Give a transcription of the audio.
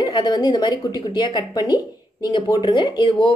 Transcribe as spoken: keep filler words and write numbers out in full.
அதை வந்து இந்த மாதிரி குட்டி குட்டியாக கட் பண்ணி நீங்கள் போட்டுருங்க. இது ஓ.